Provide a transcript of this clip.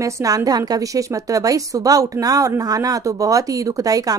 स्नान ध्यान का विशेष महत्व है भाई। सुबह उठना और नहाना तो बहुत ही दुखदायी काम।